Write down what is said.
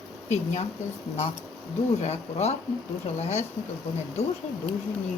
Підняти з дна. Дуже акуратно, дуже легесенько, вони дуже-дуже ніжні.